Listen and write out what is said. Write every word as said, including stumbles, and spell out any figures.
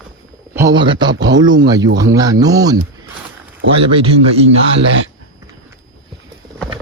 เพราะว่ากระต๊อบของลุงอะอยู่ข้างล่างโน่น กว่าจะไปถึงก็อีกนานแหละ